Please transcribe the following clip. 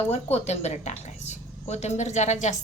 वर कोथिंबीर टाकायची. कोथिंबीर जरा जास्त.